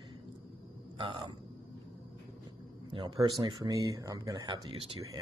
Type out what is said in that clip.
You know, personally for me, I'm going to have to use two hands.